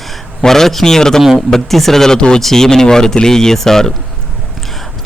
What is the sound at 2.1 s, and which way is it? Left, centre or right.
Speech, left.